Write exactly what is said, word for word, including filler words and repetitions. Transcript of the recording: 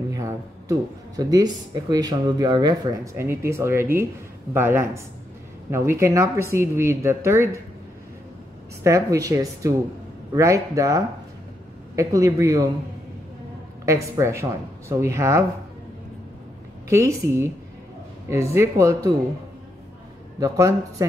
We have two. So this equation will be our reference, and it is already balanced. Now we can now proceed with the third step, which is to write the equilibrium expression. So we have K C is equal to the concentration.